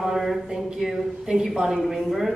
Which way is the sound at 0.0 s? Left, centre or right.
Centre.